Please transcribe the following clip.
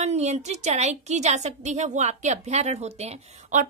नियंत्रित चराई की जा सकती है वो आपके अभ्यारण्य होते हैं। और